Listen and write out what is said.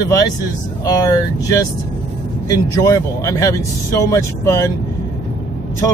Devices are just enjoyable. I'm having so much fun.